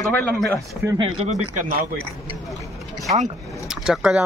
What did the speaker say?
तो भाई लंबे रास्ते में को तो दिक्कत ना हो कोई। चक्का जाम।